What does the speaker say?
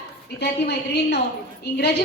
विद्यार्थी मैत्रिणींनो, इंग्रजी.